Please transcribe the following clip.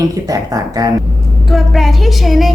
ที่แตกต่างกัน ตัวแปรที่ใช้ใน